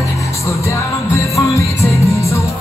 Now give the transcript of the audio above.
Slow down a bit for me, take me to.